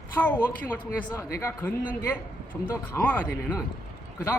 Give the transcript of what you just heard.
파워 워킹을 통해서 내가 걷는 게 좀 더 강화가 되면은 그 다음.